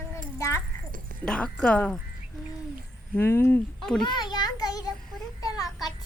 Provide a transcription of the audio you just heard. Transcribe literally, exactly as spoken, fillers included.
Dog. Dhaka? ம், பிடி. என் கையில குருட்டை நான்.